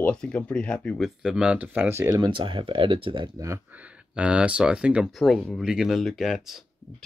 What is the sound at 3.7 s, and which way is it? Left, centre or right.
Speech, right.